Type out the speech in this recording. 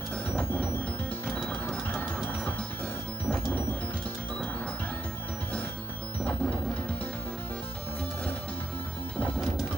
(no speech)